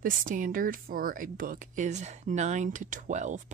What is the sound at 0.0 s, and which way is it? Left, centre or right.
Speech, right.